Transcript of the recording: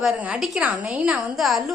பாருங்க, அடிக்கிறான். நெய்னா வந்து அல்லு.